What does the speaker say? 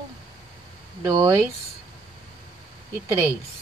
2 e 3.